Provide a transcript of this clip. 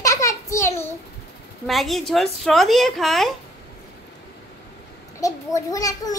খাচ্ছি আমি। ম্যাগির ঝোল স্ট্র দিয়ে খায়? আরে বোঝো না তুমি।